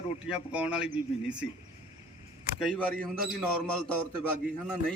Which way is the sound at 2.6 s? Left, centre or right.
Centre.